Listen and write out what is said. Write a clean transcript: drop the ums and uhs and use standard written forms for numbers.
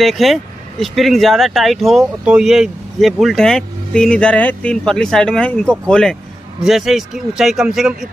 देखें स्प्रिंग ज़्यादा टाइट हो तो ये बुल्ट हैं, 3 इधर हैं, 3 परली साइड में हैं, इनको खोलें। जैसे इसकी ऊंचाई कम से कम।